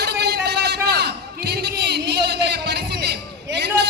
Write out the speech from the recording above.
తర్వాత కిందికి నీళ్ళు వదిలే పరిస్థితి. ఎన్నో.